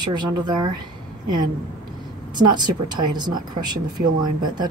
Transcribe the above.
Under there, and it's not super tight, it's not crushing the fuel line, but that